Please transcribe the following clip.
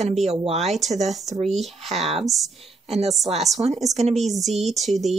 Going to be a y to the 3 halves, and this last one is going to be z to the